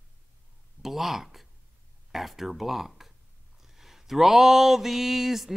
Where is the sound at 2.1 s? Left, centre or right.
Centre.